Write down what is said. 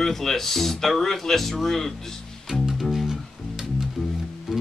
Ruthless, the Ruthless Rudes.